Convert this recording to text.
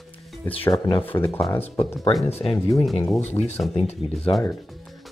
It's sharp enough for the class, but the brightness and viewing angles leave something to be desired.